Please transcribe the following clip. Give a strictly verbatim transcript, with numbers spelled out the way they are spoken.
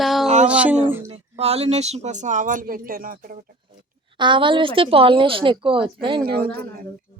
వచ్చింది. పాలినేషన్ కోసం ఆవాలు పెట్టాను అక్కడ ఒకటి, అక్కడ ఒకటి. ఆవాలు వేస్తే పాలినేషన్ ఎక్కువ అవుతుందా ఏంటి? అవుతుందండి.